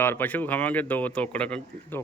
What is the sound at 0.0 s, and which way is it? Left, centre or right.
Speech, centre.